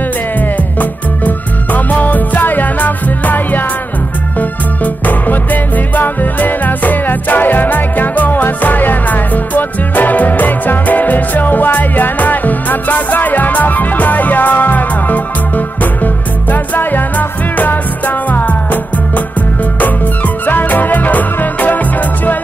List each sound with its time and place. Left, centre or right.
0.7 s music: left
20.4 s music: left